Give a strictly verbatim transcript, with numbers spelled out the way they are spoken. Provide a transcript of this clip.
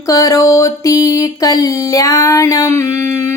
करोति कल्याणं.